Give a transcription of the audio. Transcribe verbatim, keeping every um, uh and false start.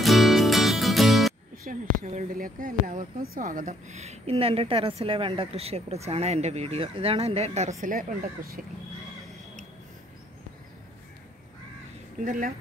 ഉഷ വേൾഡിലേക്ക് എല്ലാവർക്കും സ്വാഗതം. ഇന്ന് എന്റെ ടെറസിലെ വെണ്ട കൃഷിയെക്കുറിച്ചാണ് എന്റെ വീഡിയോ. ഇതാണ് എന്റെ ടെറസിലെ വെണ്ട കൃഷി. ഇതെല്ലാം.